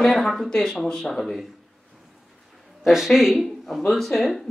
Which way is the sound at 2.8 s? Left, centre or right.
Centre.